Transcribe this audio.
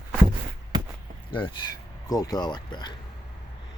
Evet, koltuğa bak be.